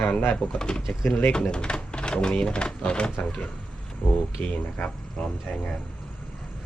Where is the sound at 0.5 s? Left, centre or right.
Left.